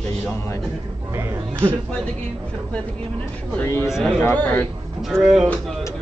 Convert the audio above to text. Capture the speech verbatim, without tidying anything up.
That you don't like. Man. Should have played the game. Should have played the game initially. Freeze and I draw a card. True.